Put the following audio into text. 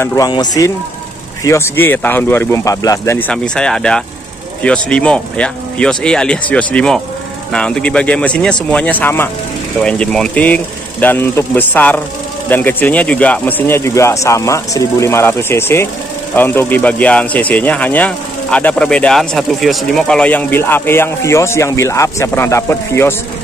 Ruang mesin Vios G tahun 2014, dan di samping saya ada Vios Limo ya, Vios E alias Vios Limo. Nah, untuk di bagian mesinnya semuanya sama, tuh engine mounting, dan untuk besar dan kecilnya juga mesinnya juga sama, 1500 cc. Untuk di bagian cc-nya hanya ada perbedaan satu Vios Limo. Kalau yang build up, yang Vios yang build up saya pernah dapat Vios.